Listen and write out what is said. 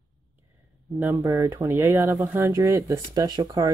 Number 28 out of 100, the special card.